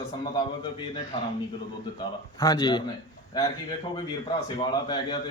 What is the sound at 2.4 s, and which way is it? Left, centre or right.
Speech, centre.